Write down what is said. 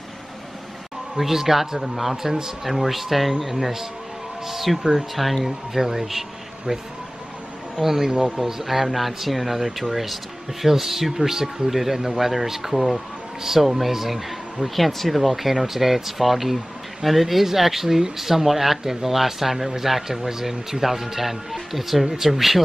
We just got to the mountains and we're staying in this super tiny village with only locals. I have not seen another tourist. It feels super secluded and the weather is cool. So amazing. We can't see the volcano today, it's foggy. And it is actually somewhat active. The last time it was active was in 2010. It's a real